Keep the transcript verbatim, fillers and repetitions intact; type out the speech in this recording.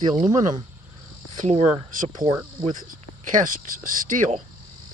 The aluminum floor support with cast steel.